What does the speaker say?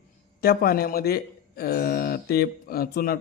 त्या पाण्यामध्ये ते चुना.